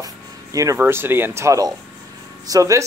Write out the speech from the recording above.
University and Tuttle. So this